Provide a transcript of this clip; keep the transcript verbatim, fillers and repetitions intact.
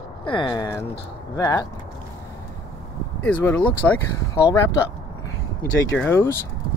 And that is what it looks like all wrapped up. You take your hose,